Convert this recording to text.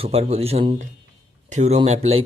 Superposition theorem apply.